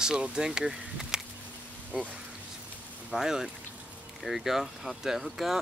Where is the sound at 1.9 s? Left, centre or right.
Right.